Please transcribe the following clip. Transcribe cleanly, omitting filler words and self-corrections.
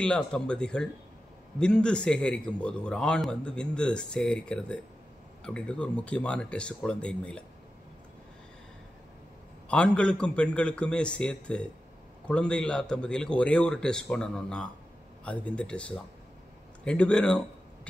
இல்லா தம்பதிகள் விந்து சேகரிக்கும் போது, ஒரு ஆண் வந்து விந்து சேகரிக்கிறது அப்படின்றது ஒரு முக்கியமான டெஸ்ட் குழந்தையின்மையில். ஆண்களுக்கும் பெண்களுக்குமே சேர்த்து குழந்தை இல்லா தம்பதிகளுக்கு ஒரே ஒரு டெஸ்ட் பண்ணணும்னா அது விந்து டெஸ்ட் தான். ரெண்டு பேரும்.